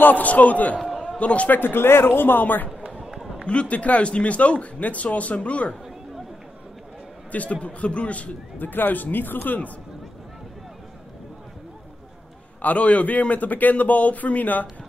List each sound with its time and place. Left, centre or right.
0.0 s speech: left
1.0 s a sound: left
1.5 s speech: left
3.4 s speech: left
7.6 s speech: left
8.5 s speech: left
12.6 s speech: left